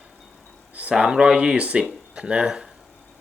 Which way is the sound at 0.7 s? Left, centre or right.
Right.